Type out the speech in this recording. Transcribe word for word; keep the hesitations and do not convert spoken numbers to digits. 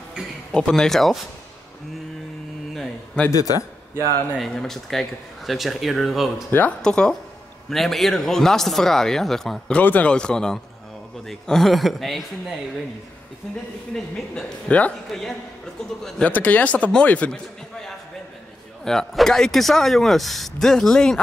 Op een negen elf? Mm, nee. Nee, dit hè? Ja, nee. Ja, maar ik zat te kijken. Zou ik zeggen eerder rood. Ja, toch wel? Maar nee, maar eerder rood. Naast de Ferrari, hè, zeg maar. Rood en rood gewoon dan. Oh, ook wel dik. Nee, ik vind, nee, ik weet niet. Ik vind dit, ik vind deze minder. Ik vind Ja? Die Cayenne, maar dat komt ook... Ja, de Cayenne staat op mooie, vind ik. Maar het is waar je aan gewend bent, weet je wel. Ja. Kijk eens aan, jongens. De Lane.